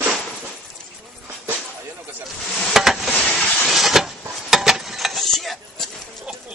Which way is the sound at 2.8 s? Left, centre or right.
Centre.